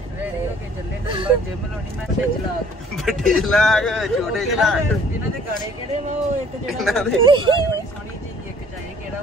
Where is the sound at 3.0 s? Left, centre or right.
Centre.